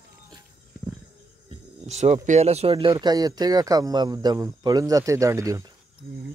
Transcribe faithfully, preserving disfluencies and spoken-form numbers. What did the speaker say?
सोपियाला सोडल्यावर काय येते का काम? पळून जाते दांड देऊन.